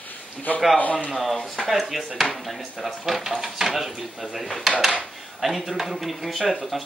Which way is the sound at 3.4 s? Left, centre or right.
Centre.